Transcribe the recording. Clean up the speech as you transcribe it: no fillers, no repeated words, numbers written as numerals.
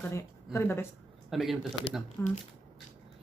Kani, kani the best. Kami ginito sa Vietnam.